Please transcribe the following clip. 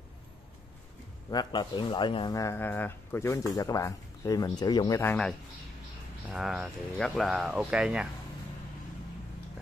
Rất là tiện lợi nha cô chú anh chị và các bạn. Khi mình sử dụng cái thang này thì rất là ok nha.